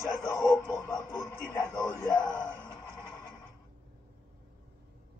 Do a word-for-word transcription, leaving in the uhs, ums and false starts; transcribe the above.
Hopo mapuntina lola.